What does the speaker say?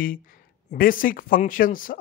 Basic functions.